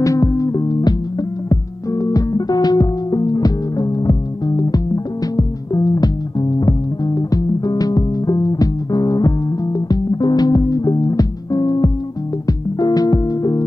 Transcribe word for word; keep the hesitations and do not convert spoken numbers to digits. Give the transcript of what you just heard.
(no speech)